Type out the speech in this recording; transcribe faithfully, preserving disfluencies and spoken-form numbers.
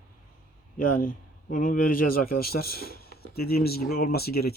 Yani bunu vereceğiz arkadaşlar. Dediğimiz gibi olması gerekiyor.